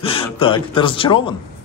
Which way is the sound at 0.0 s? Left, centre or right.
Centre.